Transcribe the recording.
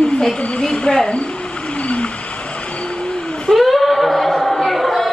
Take a deep breath.